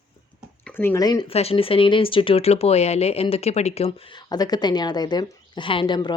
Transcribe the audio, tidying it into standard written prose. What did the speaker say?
നിങ്ങൾ ഫാഷൻ ഡിസൈനിങ്ങിന്റെ ഇൻസ്റ്റിറ്റ്യൂട്ടിൽ പോയാൽ എന്തൊക്കെ പഠിക്കും? അതൊക്കെ തന്നെയാണ്. അതായത് ഹാൻഡ്.